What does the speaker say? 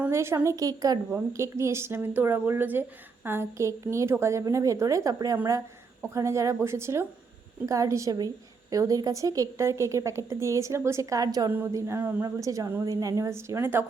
মন্দিরের সামনে কেক কাটবো, আমি কেক নিয়ে এসেছিলাম, কিন্তু ওরা বললো যে কেক নিয়ে ঢোকা যাবে না ভেতরে। তারপরে আমরা ওখানে যারা বসেছিল গার্ড হিসেবেই ওদের কাছে কেকের প্যাকেটটা দিয়ে গেছিলাম। বলছে কার জন্মদিন, আর আমরা বলছি জন্মদিন অ্যানিভার্সারি, মানে তখন।